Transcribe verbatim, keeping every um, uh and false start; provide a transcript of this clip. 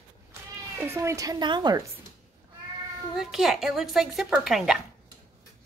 It was only ten dollars. Look at it. It looks like zipper kinda.